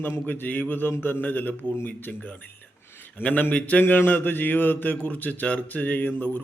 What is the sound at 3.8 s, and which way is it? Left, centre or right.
A man's voice, left.